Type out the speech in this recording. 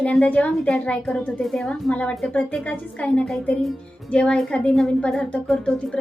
पहिल्यांदा जेव्हा मी त्या ट्राय करत होते तेव्हा मला वाटतं प्रत्येकाचीच काही ना काहीतरी जेव्हा एखादी नवीन पदार्थ करतो ती.